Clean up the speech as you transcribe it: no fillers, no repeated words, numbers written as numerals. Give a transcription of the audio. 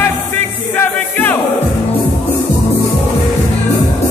5, 6, 7, go!